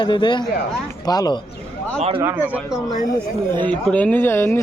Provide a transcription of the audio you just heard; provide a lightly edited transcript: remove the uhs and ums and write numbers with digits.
ఇది పాలు ఇప్పుడు ఎన్ని?